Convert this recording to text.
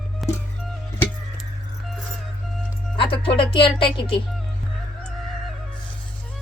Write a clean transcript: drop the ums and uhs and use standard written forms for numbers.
आता थोडं तेल टाकी.